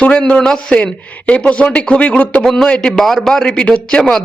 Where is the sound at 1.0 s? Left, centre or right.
Left.